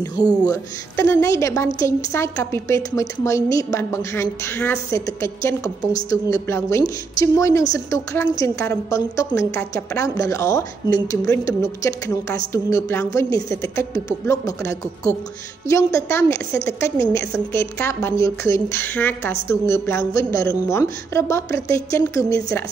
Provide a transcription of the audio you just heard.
ហួរ។ ទិន្នន័យដែលបានចេញផ្សាយកាលពីពេលថ្មីៗនេះបានបង្ហាញថា សេដ្ឋកិច្ចចិនកំពុងស្ទុះងើបឡើងវិញជាមួយនឹងសន្ទុះខ្លាំងជាងការរំពឹងទុក និងការចាប់ផ្ដើមដ៏ល្អនឹងជំរុញទំនុកចិត្តក្នុងការស្ទុះងើបឡើងវិញនៃសេដ្ឋកិច្ចពិភពលោកដ៏ក្តៅគគុក។ យោងទៅតាមអ្នកសេដ្ឋកិច្ចនិងអ្នកសង្កេតការណ៍បានយល់ឃើញថា ការស្ទុះងើបឡើងវិញដ៏រឹងមាំរបស់ប្រទេសចិនគឺមានសារៈ